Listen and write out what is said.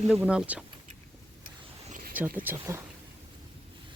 Şimdi bunu alacağım. Çatı çatı.